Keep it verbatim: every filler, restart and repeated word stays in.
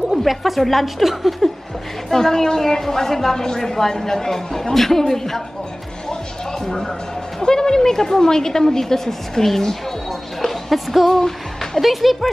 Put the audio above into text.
Kung breakfast or lunch to. Ito lang yung hair ko kasi bagong rebonda ko. Yung makeup ko. Okay naman yung makeup mo. Makikita mo dito sa screen. Let's go. Ito yung slippers.